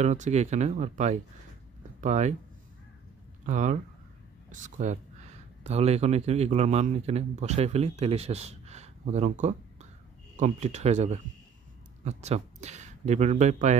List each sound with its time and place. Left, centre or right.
0.0 s a man's voice: right
3.4 s a man's voice: right